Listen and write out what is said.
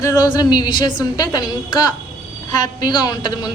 రోజున మీ విషెస్ ఉంటే తను ఇంకా హ్యాపీగా ఉంటుంది. ముందు.